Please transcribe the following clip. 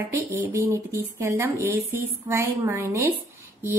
కాబట్టి ఏబిని ఇటు తీసుకెళ్దాం. AC square minus.